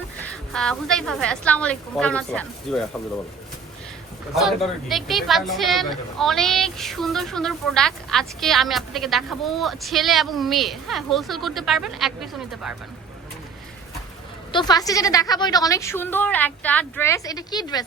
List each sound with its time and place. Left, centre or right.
0.2 s a woman's voice: centre
4.4 s a woman's voice: centre
14.5 s a woman's voice: centre